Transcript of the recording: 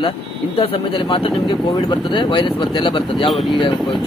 ಇಂಥ ಸಮಯದಲ್ಲಿ ಮಾತ್ರ ನಿಮಗೆ ಕೋವಿಡ್ ಬರ್ತದೆ, ವೈರಸ್ ಬರ್ತದೆ, ಎಲ್ಲ ಬರ್ತದೆ. ಯಾವ.